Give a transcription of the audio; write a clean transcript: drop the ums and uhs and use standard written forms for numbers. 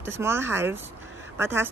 The small hives, but has